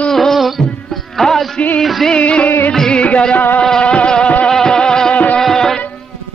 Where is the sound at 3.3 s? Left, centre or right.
Left.